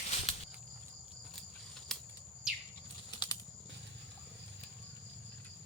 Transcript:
(no speech)